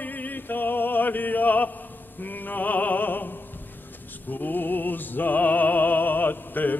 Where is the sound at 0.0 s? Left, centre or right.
Left.